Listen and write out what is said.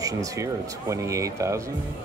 Options here are 28,000.